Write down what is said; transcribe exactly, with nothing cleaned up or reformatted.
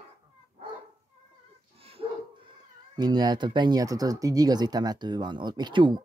Minden, tehát benyíltat, ott így igazi temető van, ott még tyúk.